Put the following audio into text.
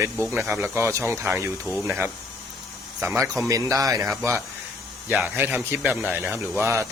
Facebook นะครับ แล้วก็ช่องทาง YouTube นะครับ สามารถคอมเมนต์ได้นะครับว่า อยากให้ทำคลิปแบบไหนนะครับ หรือว่า